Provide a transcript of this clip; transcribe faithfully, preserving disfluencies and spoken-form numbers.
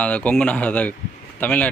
அந்த கொங்கு நாடு தமிழ்நாடு.